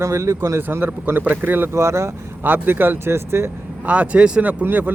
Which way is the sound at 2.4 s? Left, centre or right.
Right.